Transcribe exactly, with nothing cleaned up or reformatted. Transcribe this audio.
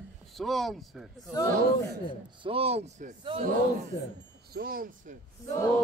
Солнце! Солнце! Солнце! Солнце! Солнце! Солнце!